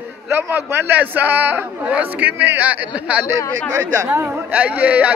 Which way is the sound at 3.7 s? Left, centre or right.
Right.